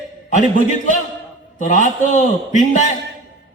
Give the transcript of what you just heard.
आणि बघितलं तर आत पिंड आहे.